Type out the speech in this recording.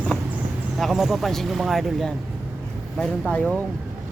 Kaya kung mapapansin nyo mga idol yan, mayroon tayong